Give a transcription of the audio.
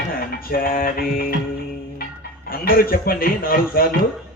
నాంచారి. అందరూ చెప్పండి 4 సార్లు.